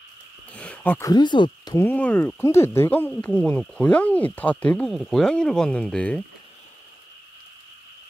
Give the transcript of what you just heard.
아, 그래서 동물, 근데 내가 본 거는 고양이, 다 대부분 고양이를 봤는데.